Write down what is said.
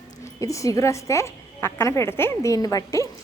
ఇది చిగురు వస్తే పక్కన పెడితే దీన్ని బట్టి.